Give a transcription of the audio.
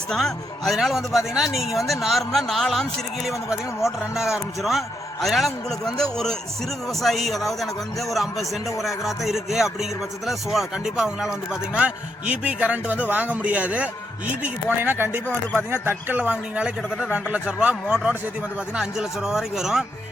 தான். அதனால வந்து பார்த்தீங்கன்னா நீங்கள் வந்து நார்மலாக 4 ஆம்ஸ் இருக்கையிலேயே வந்து பார்த்தீங்கன்னா மோட்டர் ரன் ஆக ஆரம்பிச்சிடும். அதனால உங்களுக்கு வந்து ஒரு சிறு விவசாயி, அதாவது எனக்கு வந்து ஒரு 50 சென்ட் ஒரு ஏக்கரா தான் இருக்குது அப்படிங்கிற பட்சத்தில் கண்டிப்பாக அவங்களால வந்து பார்த்தீங்கன்னா இபி கரண்ட் வந்து வாங்க முடியாது. இபிக்கு போனீங்கன்னா கண்டிப்பாக வந்து பார்த்தீங்கன்னா தட்கல்ல வாங்கினீங்கனாலே கிட்டத்தட்ட 2.5 லட்ச ரூபா, மோட்டரோட சேர்த்து வந்து பார்த்தீங்கன்னா 5 லட்ச ரூபா வரைக்கும் வரும்.